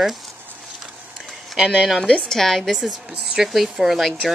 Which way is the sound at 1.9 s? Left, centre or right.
Centre.